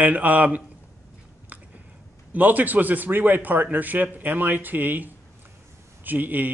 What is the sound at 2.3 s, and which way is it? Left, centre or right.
Speech, right.